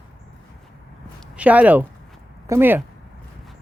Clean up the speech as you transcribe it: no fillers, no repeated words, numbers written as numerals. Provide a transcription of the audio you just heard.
Shadow, come here.